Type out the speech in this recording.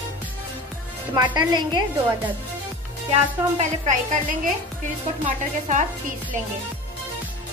टमाटर लेंगे 2 अदद। प्याज को हम पहले फ्राई कर लेंगे, फिर इसको टमाटर के साथ पीस लेंगे।